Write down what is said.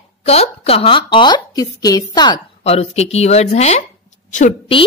कब, कहां और किसके साथ, और उसके कीवर्ड्स हैं छुट्टी।